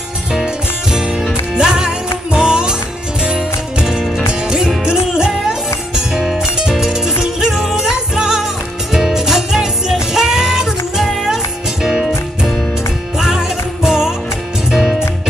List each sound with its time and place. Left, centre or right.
1.5 s music: centre
6.1 s music: centre
6.8 s music: centre
13.2 s music: centre
14.7 s music: centre